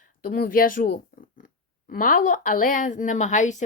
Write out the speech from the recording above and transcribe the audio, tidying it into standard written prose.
Тому в'яжу мало, але намагаюся.